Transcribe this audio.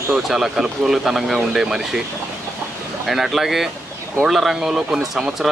చాలా కలుపుగోలుతనంగా ఉండే మనిషి. అండ్ అట్లాగే కోళ్ల రంగంలో కొన్ని సంవత్సరాలు.